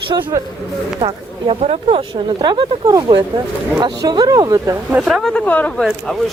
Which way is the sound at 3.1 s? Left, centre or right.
Right.